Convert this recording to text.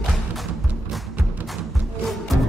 (no speech)